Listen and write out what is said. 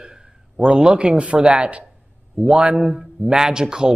We're looking for that one magical